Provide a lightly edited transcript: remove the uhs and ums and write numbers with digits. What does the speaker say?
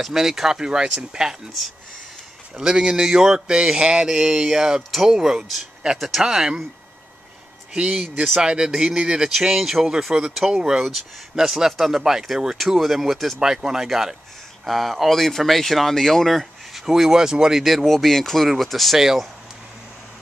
Many copyrights and patents. Living in New York, they had a toll roads. At the time, he decided he needed a change holder for the toll roads, and that's left on the bike. There were two of them with this bike when I got it. All the information on the owner, who he was and what he did, will be included with the sale.